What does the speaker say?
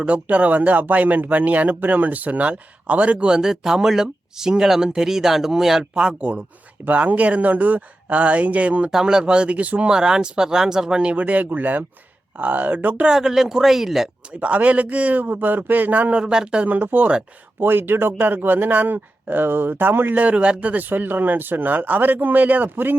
டாக்டரை வந்து அப்பாயின்மெண்ட் பண்ணி அனுப்பினோம்னு சொன்னால் அவருக்கு வந்து தமிழும் சிங்களமும் தெரியுதாண்டு உண்மையால் பார்க்கணும். இப்போ அங்கே இருந்தோண்டு இங்கே தமிழர் பகுதிக்கு சும்மா ட்ரான்ஸ்ஃபர் பண்ணி விடக்குள்ள டாக்டராக்கள்லேயும் குறை இல்லை. இப்போ அவைகளுக்கு இப்போ நான் ஒரு வருத்தம் மட்டும் போகிறேன், போயிட்டு டாக்டருக்கு வந்து நான் தமிழில் ஒரு வருத்தத்தை சொல்கிறேன்னு சொன்னால் அவருக்கு மேலே அதை புரிஞ்சு.